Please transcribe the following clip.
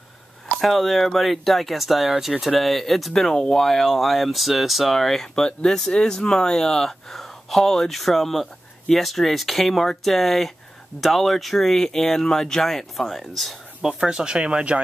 Hello there, everybody. Diecast Arts here today. It's been a while. I am so sorry. But this is my haulage from yesterday's Kmart day, Dollar Tree, and my Giant finds. But first I'll show you my Giant.